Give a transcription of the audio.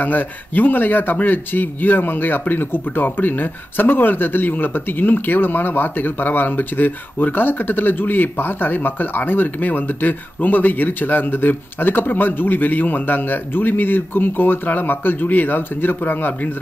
இவங்களையா தமிழச்சி வீரமங்கை அப்படின்னு கூப்பிட்டோம் அப்படின்னு சமூக வலைதளத்தில் இவங்களை பத்தி இன்னும் கேவலமான வார்த்தைகள் பரவ ஆரம்பிச்சுது. ஒரு காலகட்டத்தில் ஜூலியை பார்த்தாலே மக்கள் அனைவருக்குமே வந்துட்டு ரொம்பவே எரிச்சலா இருந்தது. அதுக்கப்புறமா ஜூலி வெளியும் வந்தாங்க. ஜூலி மீது இருக்கும் கோபத்தினால மக்கள் ஜூலியை ஏதாவது செஞ்சிட போறாங்க அப்படின்ற.